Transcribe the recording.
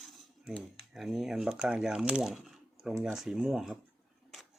นี่อันนี้อัลปาก้ายาม่วง ลงยาสีม่วงครับ